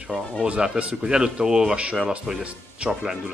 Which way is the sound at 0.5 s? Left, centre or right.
Right.